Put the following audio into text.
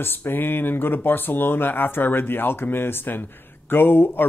Spain and go to Barcelona after I read The Alchemist and go